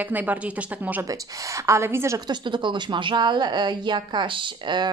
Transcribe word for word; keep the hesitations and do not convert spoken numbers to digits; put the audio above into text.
Jak najbardziej też tak może być. Ale widzę, że ktoś tu do kogoś ma żal, jakaś...